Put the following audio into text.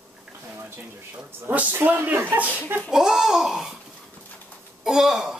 I want to change your shorts then. Resplendent! Oh! Oh!